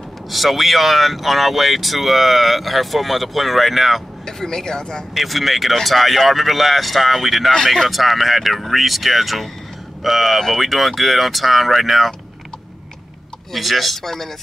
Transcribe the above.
So we on our way to her 4-month appointment right now. If we make it on time. If we make it on time. You all remember last time we did not make it on time and had to reschedule. But we doing good on time right now. Yeah, we just 20 minutes.